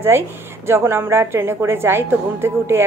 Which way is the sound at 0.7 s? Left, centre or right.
Right.